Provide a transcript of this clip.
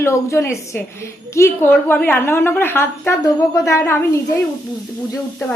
লোকজন এসছে, কি করব আমি? রান্না বান্না করে হাতটা ধোবো কোথায় না, আমি নিজেই বুঝে উঠতে পারছি।